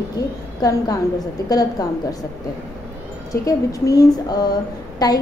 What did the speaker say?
के कर्म कांड कर सकते, गलत काम कर सकते हैं, ठीक है। Which means.